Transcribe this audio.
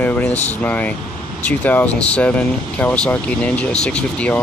Everybody, this is my 2007 Kawasaki Ninja 650R.